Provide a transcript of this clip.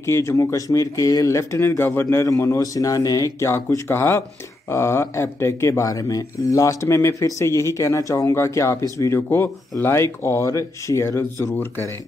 कि जम्मू कश्मीर के lieutenant governor Manoj Sinha ने क्या कुछ कहा एपटेक के बारे में। लास्ट में मैं फिर से यही कहना चाहूँगा कि आप इस वीडियो को लाइक और शेयर ज़रूर करें।